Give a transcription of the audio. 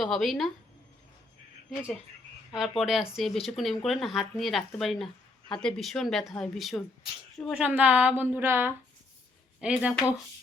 হবেই না, ঠিক আছে? আবার পরে আসছে। বেশিক্ষণ এম করে না হাত নিয়ে রাখতে পারি না, হাতে ভীষণ ব্যথা হয়, ভীষণ। শুভ সন্ধ্যা বন্ধুরা। এই দেখো।